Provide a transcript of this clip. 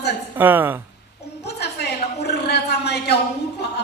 O mpotsa fela o re re a tsamaya, ke a utlwa.